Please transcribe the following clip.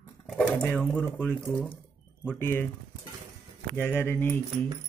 ଏବେ ଅଙ୍ଗୁର କୋଳିକୁ ଗୋଟିଏ ଜାଗାରେ ନେଇକି।